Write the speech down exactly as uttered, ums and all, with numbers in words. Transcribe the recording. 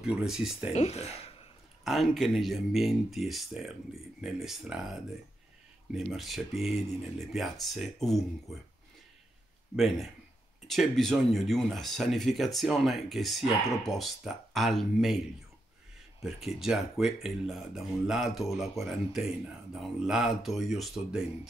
Più resistente, anche negli ambienti esterni, nelle strade, nei marciapiedi, nelle piazze, ovunque. Bene, c'è bisogno di una sanificazione che sia proposta al meglio, perché già quella, da un lato la quarantena, da un lato io sto dentro,